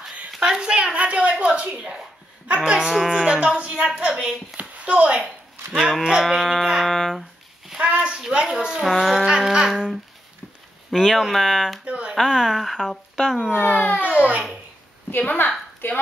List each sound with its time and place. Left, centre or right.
0.4 s a child's voice: centre
2.9 s livestock: centre
4.6 s a sound: right
6.4 s speech: centre
6.9 s a sound: centre
7.7 s a sound: right
8.3 s livestock: centre
8.8 s livestock: centre
10.9 s speech: centre
11.8 s a sound: right
12.2 s speech: centre
13.5 s a child's voice: left
15.8 s a woman's voice: left